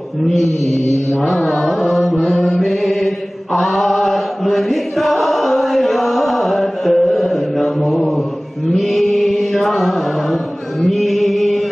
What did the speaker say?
नीनाम में आत्मनितायात नमो नीना।